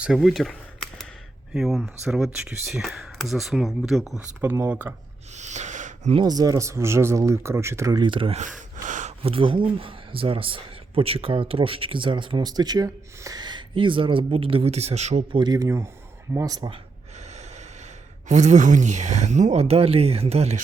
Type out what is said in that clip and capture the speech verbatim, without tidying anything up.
Все витер. І он серветочки всі засунув в бутилку з-під молока. Ну, а зараз вже залив, коротше, три літри в двигун. Зараз почекаю трошечки, зараз воно стече. І зараз буду дивитися, що по рівню масла в двигуні. Ну, а далі, далі.